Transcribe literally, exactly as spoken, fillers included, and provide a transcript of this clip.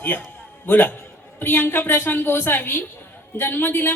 या, बोला. प्रियांका प्रशांत गोसावी. जन्म दिला.